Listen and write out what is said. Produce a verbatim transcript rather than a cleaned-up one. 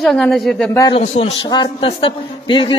Жаңа ана жерден барлығын соны шығарып тастап, белгілеп.